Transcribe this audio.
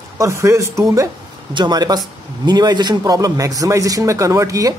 और फेज 2 में जो हमारे पास minimization problem maximisation में कन्वर्ट की है।